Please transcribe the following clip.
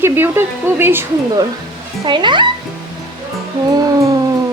ভিউটা খুবই সুন্দর, তাই না?